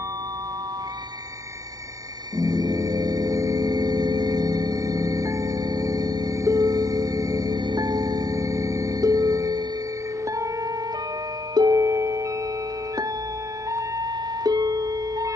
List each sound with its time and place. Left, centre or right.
2.3 s gong: right
10.2 s music: right
11.5 s music: right
11.8 s singing bowl: right
13.7 s music: right